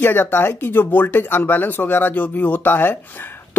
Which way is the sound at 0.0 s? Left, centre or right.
Left.